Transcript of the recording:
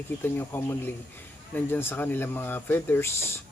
Makikita nyo commonly nandyan sa kanilang mga feathers.